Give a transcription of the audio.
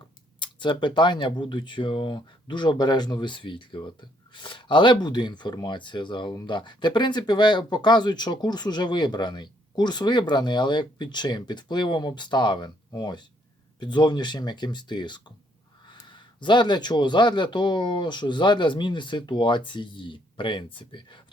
Це питання будуть дуже обережно висвітлювати. Але буде інформація загалом, да. Те, в принципі, показують, що курс уже вибраний. Курс вибраний, але як під чим? Під впливом обставин. Ось. Під зовнішнім якимсь тиском. Задля чого? Задля того, що задля зміни ситуації, в принципі.